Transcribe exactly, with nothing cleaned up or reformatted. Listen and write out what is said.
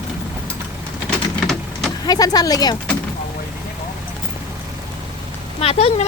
ให้สั้นๆเลยแก้ว มาถึงนะ.